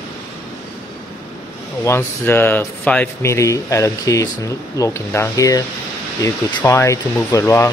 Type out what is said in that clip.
Once the 5 mm Allen key is locking down here, you could try to move around.